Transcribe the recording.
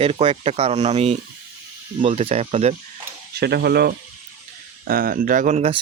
এর কয়েকটা কারণ আমি বলতে চাই আপনাদের। সেটা হলো, ড্রাগন গাছ।